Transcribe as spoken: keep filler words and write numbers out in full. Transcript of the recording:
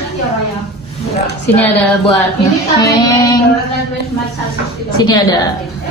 Sini ada buat ngeheng. Sini ada.